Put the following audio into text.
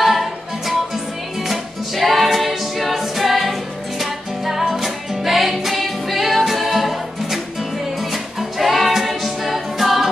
I'm always singing it. Cherish your strength. You got the power to make me feel good. Baby, I cherish the thought.